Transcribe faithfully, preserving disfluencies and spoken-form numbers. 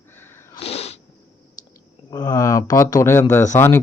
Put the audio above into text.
பார்த்தோன்னே அந்த சாணி.